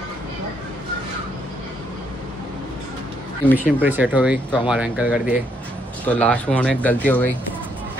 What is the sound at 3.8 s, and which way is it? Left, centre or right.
Speech, centre.